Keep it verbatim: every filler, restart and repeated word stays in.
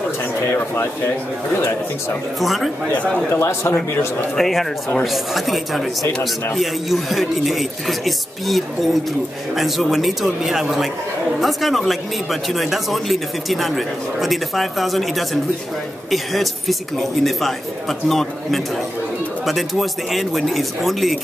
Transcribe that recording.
A ten K or a five K? Really, I think so. four hundred? Yeah, the last hundred meters of a eight hundred is the worst. I think eight hundred is the worst. eight hundred now. Yeah, you hurt in the eight because it's speed all through. And so when he told me, I was like, that's kind of like me, but you know, that's only in the fifteen hundred. But in the five thousand, it doesn't, re- it hurts physically in the five, but not mentally. But then towards the end, when it's only